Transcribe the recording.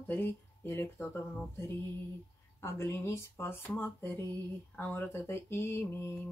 Или кто-то внутри. Оглянись, посмотри, а может, это имя.